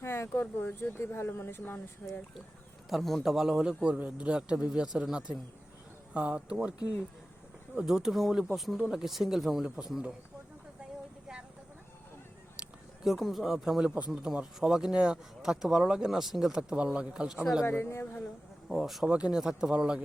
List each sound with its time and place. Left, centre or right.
0.0 s speech: left
2.9 s speech: centre
3.3 s speech: centre
6.1 s speech: right
7.8 s speech: centre
13.1 s speech: centre
13.8 s speech: right
14.6 s speech: centre
17.7 s a woman's voice: left
18.7 s speech: centre
19.0 s speech: centre